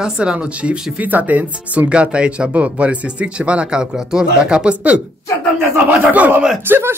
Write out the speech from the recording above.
Casă la nociv și fiți atenți, sunt gata aici, bă, oare se stric ceva la calculator? Dacă apăs, bă! Ce Dumnezeu faci acolo, mă? Ce faci?